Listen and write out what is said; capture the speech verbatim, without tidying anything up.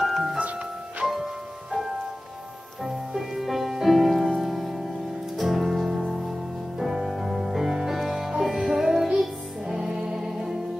I've heard it said.